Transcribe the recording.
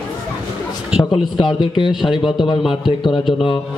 সকল স্কাউটদেরকে সারিবদ্ধভাবে মাঠ ত্যাগ করার জন্য।